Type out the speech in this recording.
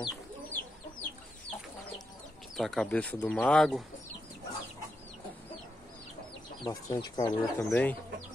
Aqui tá a cabeça do mago. Bastante calor também.